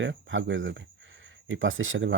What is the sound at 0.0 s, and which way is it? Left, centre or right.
Speech, right.